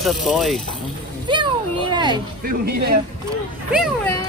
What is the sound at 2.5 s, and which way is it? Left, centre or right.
Speech, right.